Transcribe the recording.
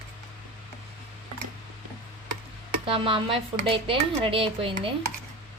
ఇంకా మా అమ్మాయి ఫుడ్ అయితే రెడీ అయిపోయింది.